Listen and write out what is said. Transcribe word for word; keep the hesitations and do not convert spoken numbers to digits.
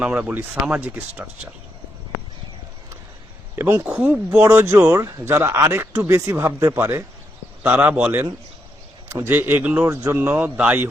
আমরা বলি সামাজিক স্ট্রাকচার। এবং খুব বড় জোর যারা আরেকটু বেশি ভাবতে পারে, তারা বলেন যে এগুলোর জন্য দায়ী।